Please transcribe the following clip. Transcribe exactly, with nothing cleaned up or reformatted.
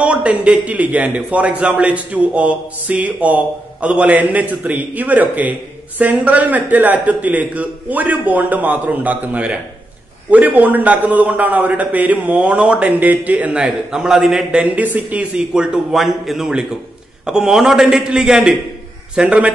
Monodentate ligand, for example H two O, C O, അതുപോലെ N H three, ഇവരൊക്കെ central metal ആറ്റത്തിലേക്ക് ഒരു bond മാത്രം ഉണ്ടാക്കുന്നവരാണ്. ഒരു ബോണ്ട് ഉണ്ടാക്കുന്നത് കൊണ്ടാണ് അവരുടെ പേര് മോണോഡെന്റേറ്റ് എന്നായത്. നമ്മൾ അതിനെ denticity is equal to one എന്ന് വിളിക്കും. അപ്പൊ മോണോഡെന്റേറ്റ് ലിഗാൻഡ് സെൻട്രൽ.